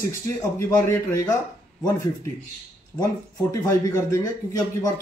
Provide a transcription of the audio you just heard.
60, अब की बार रेट रहेगा 150, 145 भी कर देंगे, क्योंकि अब की बार।